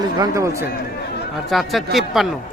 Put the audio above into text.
ভাঙতে বলছে আর চাচ্ছে 53।